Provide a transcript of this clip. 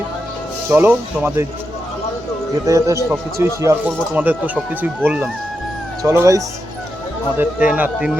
চলো তোমাদের যেতে যেতে সব কিছুই শেয়ার করবো, তোমাদের তো সব কিছুই বললাম। চলো গাইস, আমাদের ট্রেন আর 3।